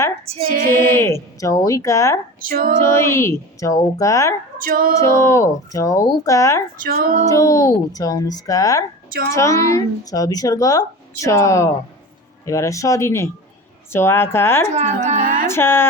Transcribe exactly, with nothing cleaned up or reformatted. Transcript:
ছে। চ ঐকার চই। চ ওকার চো। চ উকার চৌ। চ অনুস্কার চং। চ বিসর্গ ছ। এবারে স দিনে চ আকার ছা।